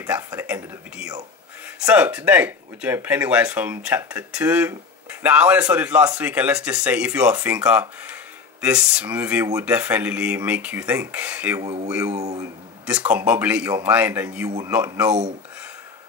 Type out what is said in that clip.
That for the end of the video. So today we're doing Pennywise from chapter 2. Now I went and saw this last week, and let's just say if you're a thinker, this movie will definitely make you think. It will discombobulate your mind and you will not know.